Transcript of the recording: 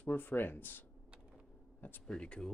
Were friends. That's pretty cool.